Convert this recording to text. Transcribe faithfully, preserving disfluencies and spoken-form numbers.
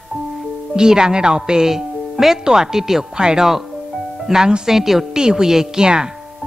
义人的老爸欲大得著快乐，人生著智慧的囝。